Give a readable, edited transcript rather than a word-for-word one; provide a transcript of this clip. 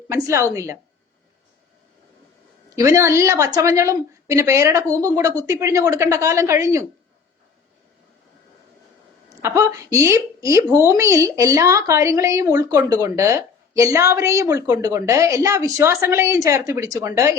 മനസ്സിലാവുന്നില്ല. ഇവന് നല്ല പച്ചമഞ്ഞളും പിന്നെ പേരയുടെ കൂമ്പും കൂടെ കുത്തിപ്പിഴിഞ്ഞു കൊടുക്കേണ്ട കാലം കഴിഞ്ഞു. അപ്പൊ ഈ ഭൂമിയിൽ എല്ലാ കാര്യങ്ങളെയും ഉൾക്കൊണ്ടുകൊണ്ട്, എല്ലാവരെയും ഉൾക്കൊണ്ടുകൊണ്ട്, എല്ലാ വിശ്വാസങ്ങളെയും ചേർത്ത് പിടിച്ചുകൊണ്ട്.